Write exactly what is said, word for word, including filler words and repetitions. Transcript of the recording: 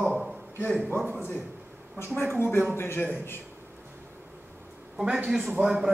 Ok, vamos fazer. Mas como é que o Uber não tem gerente? Como é que isso vai para